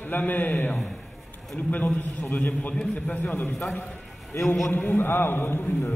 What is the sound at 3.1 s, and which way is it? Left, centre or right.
Speech, left.